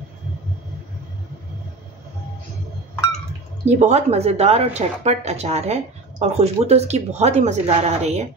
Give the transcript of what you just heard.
ये बहुत मज़ेदार और झटपट अचार है और खुशबू तो इसकी बहुत ही मज़ेदार आ रही है।